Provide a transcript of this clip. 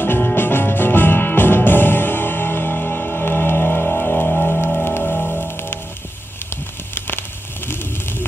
(no speech)